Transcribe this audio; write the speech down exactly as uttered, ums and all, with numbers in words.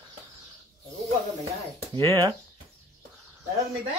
They're all welcoming, eh? Yeah. They're having me back.